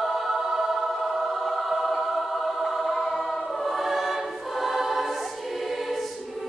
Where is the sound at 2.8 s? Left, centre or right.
Centre.